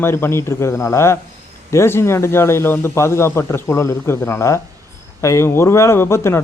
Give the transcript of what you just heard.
மாதிரி பண்ணிகிட்டு இருக்கிறதுனால தேசிய நெடுஞ்சாலையில் வந்து பாதுகாப்பற்ற சூழல் இருக்கிறதுனால ஒருவேளை விபத்து.